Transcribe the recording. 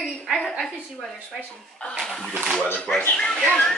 I can see why they're spicy. You can see why they're spicy? Yeah.